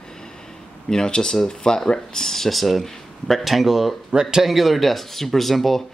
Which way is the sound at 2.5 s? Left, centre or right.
Centre.